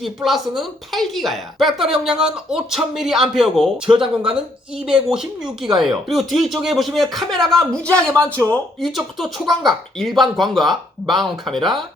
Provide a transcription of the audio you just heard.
플러스는 8기가야. 배터리 용량은 5000mAh고 저장 공간은 256기가예요. 그리고 뒤쪽에 보시면 카메라가 무지하게 많죠. 이쪽부터 초광각, 일반 광각, 망원 카메라,